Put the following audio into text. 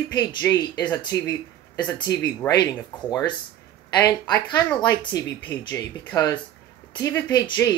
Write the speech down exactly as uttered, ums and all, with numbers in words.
P G is a T V is a T V rating, of course, and I kinda like T V P G because T V P G